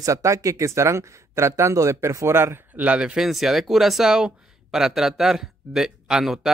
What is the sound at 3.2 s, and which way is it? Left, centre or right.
Speech, centre.